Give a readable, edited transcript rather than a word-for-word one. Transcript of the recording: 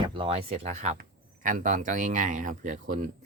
รียบร้อยเสร็จแล้วครับ ขั้นตอนก็ง่ายๆครับเผื่อคน